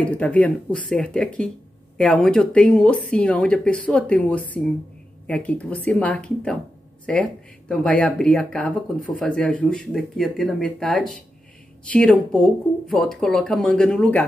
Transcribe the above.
Tá vendo? O certo é aqui. É aonde eu tenho um ossinho, aonde a pessoa tem um ossinho. É aqui que você marca, então, certo? Então, vai abrir a cava quando for fazer ajuste daqui até na metade. Tira um pouco, volta e coloca a manga no lugar.